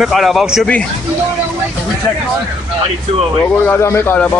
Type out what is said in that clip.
გადამეყარა ბავშვები. როგორ გადამეყარა.